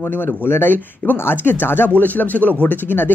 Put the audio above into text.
পরিমাণে ভোলাটাইল এবং আজকে যা যা বলেছিলাম সেগুলো ঘটেছে কিনা।